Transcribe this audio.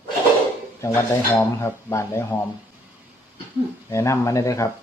จังหวัดใดหอมครับบ้านใดหอม แนะนำมาได้เลยครับ